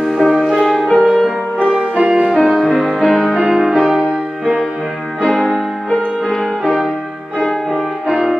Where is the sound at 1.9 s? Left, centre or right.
Right.